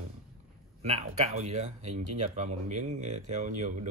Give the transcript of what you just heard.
Nạo cạo gì đó, hình chữ nhật và một miếng theo nhiều đường.